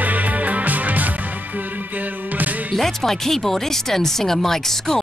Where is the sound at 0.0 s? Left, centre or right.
Right.